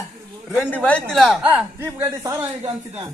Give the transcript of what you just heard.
ரெண்டு வயித்துல டீப் கட்டி சாராயம் காமிச்சிட்டேன்.